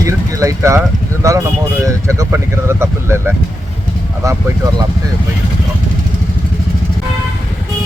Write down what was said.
இருக்குது லைட்டாக இருந்தாலும் நம்ம ஒரு செக்கப் பண்ணிக்கிறதுல தப்பு இல்லைல்ல. அதான் போயிட்டு வரலாம்ட்டு போய்கிட்டு இருக்கிறோம்.